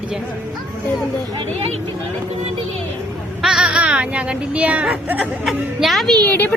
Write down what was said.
ആ ആ ആ ഞാൻ കണ്ടില്ല. ഞാൻ വീഡിയോ.